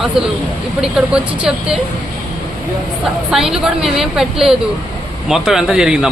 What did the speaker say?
అసలు ఇప్పుడు ఇక్కడికి వచ్చి చెప్తే సైన్లు కూడా మేమేం పెట్టలేదు. మొత్తం ఎంత జరిగింది?